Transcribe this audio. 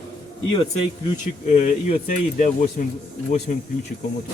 І оцей ключик, і оцей йде восьмим ключиком. От.